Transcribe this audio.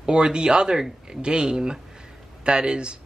Or the other game that is